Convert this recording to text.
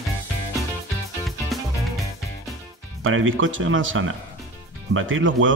Para el bizcocho de manzana, batir los huevos.